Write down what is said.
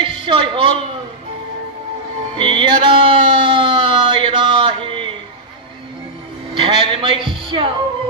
নিশ্চয় হ'ল। য়দা য়দা হি ধৰ্মস্য।